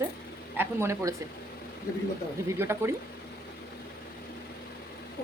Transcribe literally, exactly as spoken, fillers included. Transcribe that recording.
এখন মনে পড়েছে যে ভিডিওটা করি।